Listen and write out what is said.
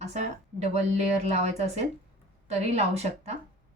असं double layer लावायचं असेल तरी लावू शकता.